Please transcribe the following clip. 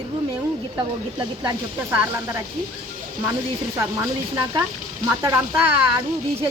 మేము గిట్ల గిట్ల గిట్ల అని చెప్తే సార్లు అందరు వచ్చి మన్ను తీసిరు సార్. మన్ను తీసినాక మత్తడంతా అడుగు తీసే.